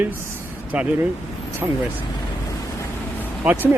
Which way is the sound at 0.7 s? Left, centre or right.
Centre.